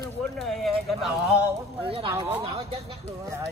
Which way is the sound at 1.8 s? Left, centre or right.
Right.